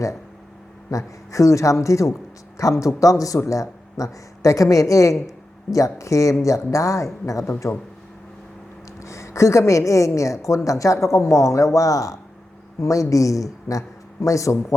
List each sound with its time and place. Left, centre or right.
0.9 s a woman's voice: left
9.0 s a woman's voice: left